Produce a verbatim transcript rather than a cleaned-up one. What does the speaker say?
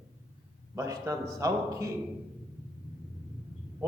Baştan sav ki.